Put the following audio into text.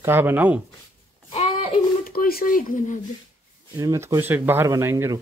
कहाँ बनाऊं? इनमें तो कोई सो एक बना दे। इनमें तो कोई सो एक बाहर बनाएंगे, रुक।